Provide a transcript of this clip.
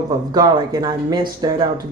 Of garlic, and I minced that out to